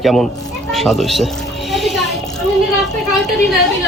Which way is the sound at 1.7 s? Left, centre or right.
Centre.